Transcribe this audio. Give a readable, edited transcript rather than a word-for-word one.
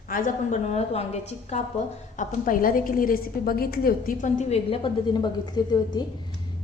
आज आपण बनवणार आहोत वांग्याची कापं. आपण पहिला देखील ही रेसिपी बघितली होती, पण ती वेगळ्या पद्धतीने बघितली होती.